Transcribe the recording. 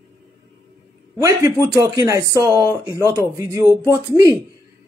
When people talking, I saw a lot of video, but me,